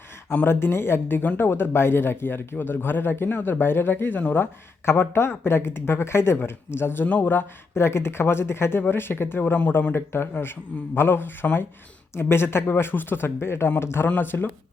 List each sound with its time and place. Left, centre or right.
0.4 s a man's voice: left
7.7 s a man's voice: left
9.6 s speech: left
9.9 s a man's voice: left